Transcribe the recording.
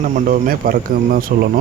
மண்டபமே பறக்குதுன்னு தான் சொல்லணும்.